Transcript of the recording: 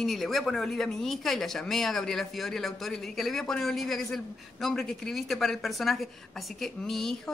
Le voy a poner Olivia a mi hija y la llamé a Gabriela Fiori, el autor, y le dije, le voy a poner Olivia, que es el nombre que escribiste para el personaje. Así que mi hija.